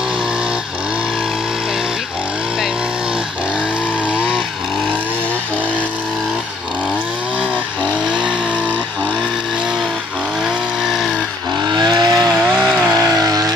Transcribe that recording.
Stai un pic, stai un pic.